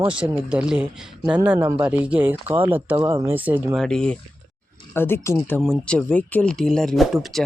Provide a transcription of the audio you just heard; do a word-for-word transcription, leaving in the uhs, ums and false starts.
Promotion ಇದ್ದಲ್ಲಿ ನನ್ನ ನಂಬರಿಗೆ ಕಾಲ್ ಅಥವಾ ಮೆಸೇಜ್ ಮಾಡಿ. ಅದಕ್ಕಿಂತ ಮುಂಚೆ ವೆಹಿಕಲ್ ಡೀಲರ್ YouTube channel.